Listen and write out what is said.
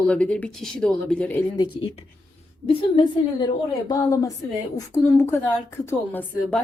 Olabilir, bir kişi de olabilir elindeki ip. Bütün meseleleri oraya bağlaması ve ufkunun bu kadar kıt olması,